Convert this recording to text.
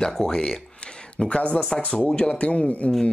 Da correia. No caso da Saxroad, ela tem um